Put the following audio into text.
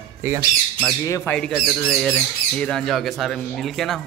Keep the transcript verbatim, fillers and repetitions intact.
ठीक है। बाकी ये फाइट करते थे यार, ये रांझा हो गया सारे मिल के ना।